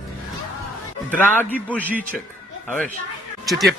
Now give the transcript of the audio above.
Dragi Božiček, a veš, če ti je.